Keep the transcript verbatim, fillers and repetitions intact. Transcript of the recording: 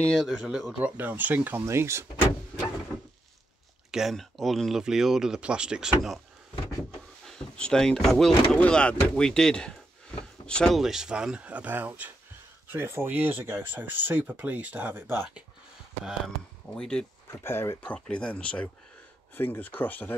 Here there's a little drop down sink on these. Again, all in lovely order. The plastics are not stained. I will I will add that we did sell this van about three or four years ago, so super pleased to have it back. Um, we did prepare it properly then, so fingers crossed I don't.